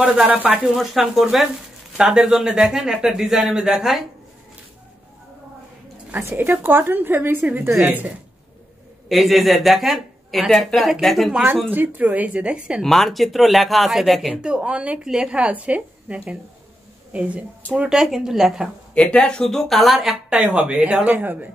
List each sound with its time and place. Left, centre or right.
0.0 s speech: right
0.7 s speech: centre
6.3 s speech: right
9.1 s speech: centre
11.7 s speech: right
12.8 s speech: centre
14.3 s a woman's voice: centre
17.8 s speech: centre
18.9 s speech: centre
19.4 s speech: centre
20.3 s speech: centre